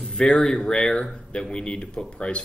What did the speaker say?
Very rare that we need to put price.